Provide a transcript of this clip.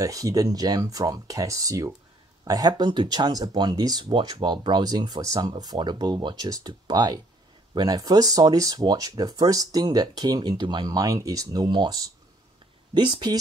A hidden gem from Casio. I happened to chance upon this watch while browsing for some affordable watches to buy. When I first saw this watch, the first thing that came into my mind is Nomos. This piece